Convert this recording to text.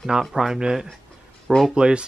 Not Primeknit. Rope lace.